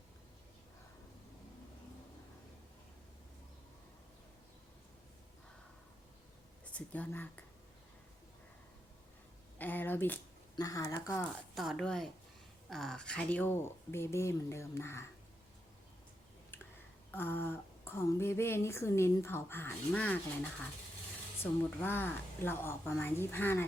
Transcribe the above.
สุดยอดมาก แอโรบิกนะคะ แล้วก็ต่อด้วย cardio เบเบ้เหมือนเดิมนะคะ ของเบเบ้นี่คือเน้นเผาผลาญมากเลยนะคะ สมมุติว่าเราออกประมาณ 25 นา